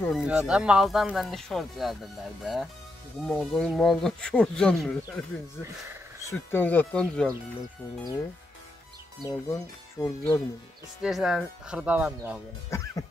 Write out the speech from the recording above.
Yox da maldan da indi şor düzəldirlər də. Bu maldan şor düzəlmirlər. Birincisi süddən zaddan düzəldirlər şoru. Maldan şor düzəlmirlər. İstəyirsən xırdalamayaq bunu.